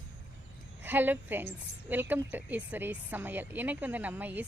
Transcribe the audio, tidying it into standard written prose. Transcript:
Hello friends, welcome to Eswari சமையல். இன்றைக்கி வந்து நம்ம